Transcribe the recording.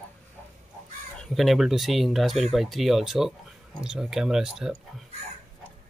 You can able to see in Raspberry Pi 3 also. So camera is there.